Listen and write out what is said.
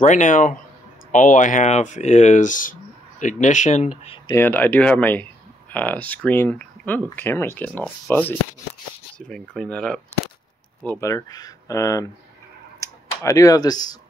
Right now, all I have is ignition, and I do have my screen. Oh, camera's getting all fuzzy. Let's see if I can clean that up a little better. I do have this